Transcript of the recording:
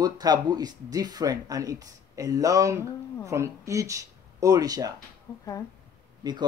Taboo is different and it's along from each Orisha. Okay.